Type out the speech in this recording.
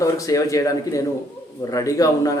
వరకు సేవ చేయడానికి నేను రెడీగా ఉన్నాను.